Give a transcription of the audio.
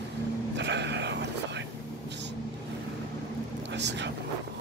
No, I'm fine. Just let's go.